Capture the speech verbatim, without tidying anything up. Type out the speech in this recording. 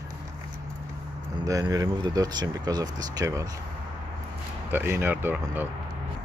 And then we remove the door trim because of this cable, the inner door handle.